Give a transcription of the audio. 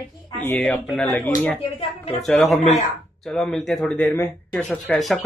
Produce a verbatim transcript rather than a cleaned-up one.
ये अपना लगी हुई है। तो चलो हम मिल चलो हम मिलते हैं थोड़ी देर में। सब्सक्राइब सब।